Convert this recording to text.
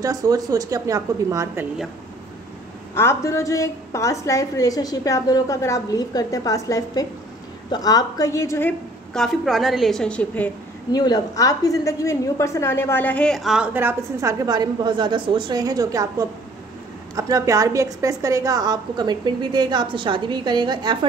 सोच सोच के अपने आप को बीमार कर लिया। आप दोनों जो एक past life relationship है आप दोनों का, अगर आप बिलीव करते हैं पास्ट लाइफ पे, तो आपका ये जो है काफ़ी पुराना रिलेशनशिप है। न्यू लव, आपकी ज़िंदगी में न्यू पर्सन आने वाला है। अगर आप इस इंसान के बारे में बहुत ज़्यादा सोच रहे हैं, जो कि आपको अपना प्यार भी एक्सप्रेस करेगा, आपको कमिटमेंट भी देगा, आपसे शादी भी करेगा, एफर्ट।